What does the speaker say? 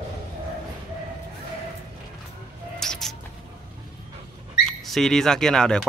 Xì đi ra kia nào để.